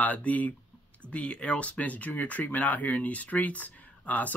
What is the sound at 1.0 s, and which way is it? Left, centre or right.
Speech, left.